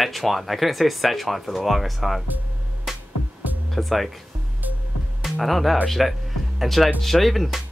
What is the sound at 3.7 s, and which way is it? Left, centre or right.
Speech, centre.